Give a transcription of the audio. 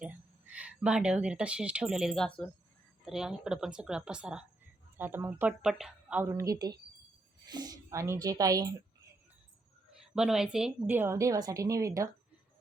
भांडे वगैरे तसेच ठेवलेले आहेत घासून. तर इकडं पण सगळा पसारा. तर आता मग पटपट आवरून घेते आणि जे काही बनवायचे देवासाठी नैवेद्य.